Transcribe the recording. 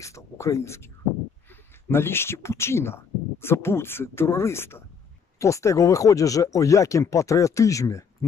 Ukraińskich. Na liście Putina, zabójcy, terrorysta. To z tego wychodzi, że o jakim patriotyzmie.